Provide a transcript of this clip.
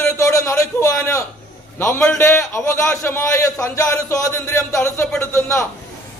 നടക്കുവാന് നമ്മളുടെ അവകാശമായ സഞ്ചാര സ്വാതന്ത്ര്യം തടസ്സപ്പെടുത്തുന്ന.